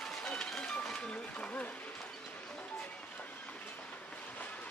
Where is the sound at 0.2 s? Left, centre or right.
Centre.